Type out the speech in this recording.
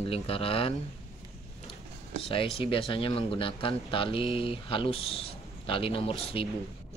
Lingkaran. Saya sih biasanya menggunakan tali halus, tali nomor 1000.